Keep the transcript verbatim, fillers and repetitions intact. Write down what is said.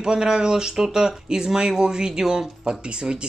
Понравилось что-то из моего видео. Подписывайтесь.